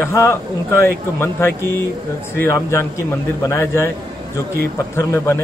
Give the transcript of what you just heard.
यहाँ उनका एक मन था कि श्री राम जानकी मंदिर बनाया जाए जो कि पत्थर में बने।